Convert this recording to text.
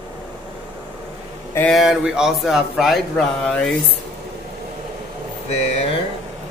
And we also have fried rice there.